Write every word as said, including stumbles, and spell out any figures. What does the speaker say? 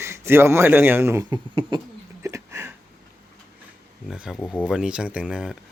สิว่าไม่เรื่องอย่างหนู นะครับโอ้โหวันนี้ช่างแต่งหน้า